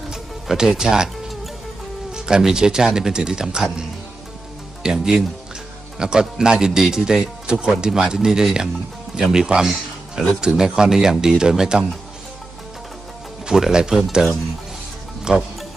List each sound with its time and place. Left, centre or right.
0.1 s speech: centre
2.1 s speech: centre
13.4 s speech: centre
15.3 s speech: centre